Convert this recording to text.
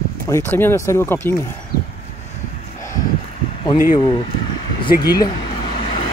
On est très bien installé au camping. On est aux Aiguilles.